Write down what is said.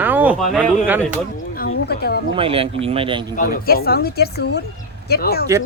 เอามาลุ้นกัน เอาก็จะว่า อู้ไม่แรงจริงๆไม่แรงจริงตัวนี้ 72หรือ70 79 7